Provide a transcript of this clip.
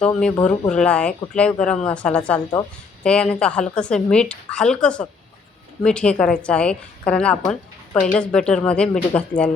मी भरपूरला आहे, कुठलाही गरम मसाला चालतो. त्यानंतर हलकंसं मीठ हे करायचं आहे, कारण आपण पहिल्याच बॅटरमध्ये मीठ घातलेलं.